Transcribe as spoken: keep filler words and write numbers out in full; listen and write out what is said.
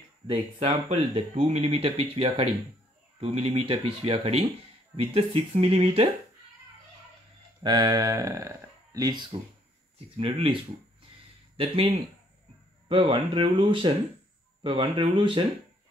The example, the two millimeter pitch we are cutting, two millimeter pitch we are cutting with the six millimeter uh, lead screw, six millimeter lead screw. That means per one revolution, per one revolution.